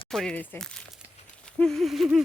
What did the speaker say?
পড়ে রয়েছে।